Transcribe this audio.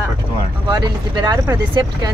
Particular. Agora eles liberaram pra descer, porque